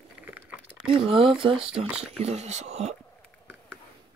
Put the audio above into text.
You love this, don't you? You love this a lot.